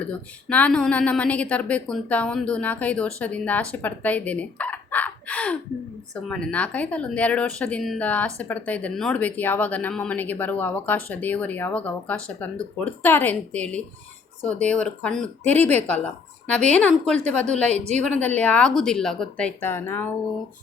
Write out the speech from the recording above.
ನಾನು ನನ್ನ ಮನೆಗೆ ತರಬೇಕು ಅಂತ ಒಂದು 4-5 ವರ್ಷದಿಂದ ಆಸೆ ಪಡ್ತಾ ಇದ್ದೇನೆ. ಸುಮ್ಮನೆ ನಾಲ್ಕೈದಲ್ಲ, ಒಂದು 2 ವರ್ಷದಿಂದ ಆಸೆ ಪಡ್ತಾ ಇದ್ದೇನೆ. ನೋಡಬೇಕು ಯಾವಾಗ ನಮ್ಮ ಮನೆಗೆ ಬರುವ ಅವಕಾಶ, ದೇವರು ಯಾವಾಗ ಅವಕಾಶ ತಂದು ಕೊಡ್ತಾರೆ ಅಂತೇಳಿ. ಸೊ ದೇವರು ಕಣ್ಣು ತೆರಿಬೇಕಲ್ಲ. ನಾವೇನು ಅಂದ್ಕೊಳ್ತೇವೆ ಅದು ಜೀವನದಲ್ಲಿ ಆಗುವುದಿಲ್ಲ, ಗೊತ್ತಾಯ್ತಾ? ನಾವು.